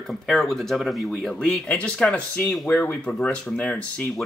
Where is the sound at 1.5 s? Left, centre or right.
Centre.